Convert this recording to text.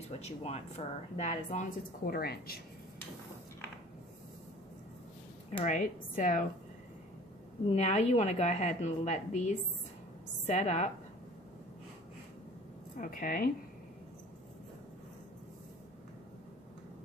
What you want for that, as long as it's 1/4 inch. All right, so now you want to go ahead and let these set up. Okay.